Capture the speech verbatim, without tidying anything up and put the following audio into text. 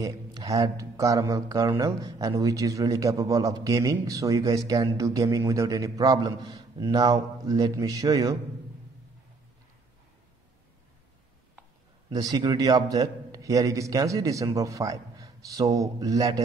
Had Caramel kernel, and which is really capable of gaming, so you guys can do gaming without any problem. Now let me show you the security update. Here you guys can see December fifth. So latest.